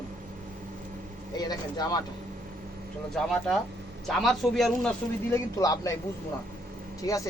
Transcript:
এই দেখেন জামাটা, চলো জামাটা, জামার ছবি আর উনার ছবি দিলে কিন্তু লাভ নাই, বুঝবো না, ঠিক আছে।